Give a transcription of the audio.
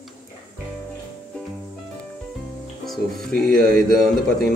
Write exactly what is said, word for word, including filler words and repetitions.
So free இதை வந்து பார்த்திங்கன்னா.